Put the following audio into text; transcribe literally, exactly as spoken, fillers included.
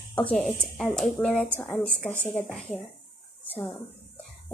Okay, it's an eight minutes, so I'm just gonna say goodbye here. So.